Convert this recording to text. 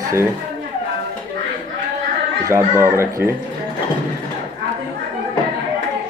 Você já dobra aqui.